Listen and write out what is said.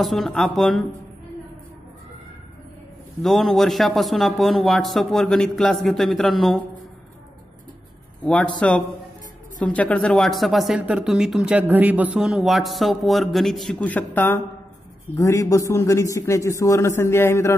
आपण 2 वर्षापासून आपण व्हॉट्सअपवर गणित क्लास घेतोय मित्रांनो. व्हॉट्सअप, तुमच्याकडे जर व्हॉट्सअप असेल तर तुम्ही तुमच्या घरी बसून व्हॉट्सअपवर गणित शिकू शकता. घरी बसून गणित शिकण्याची सुवर्ण संधी आहे मित्रांनो.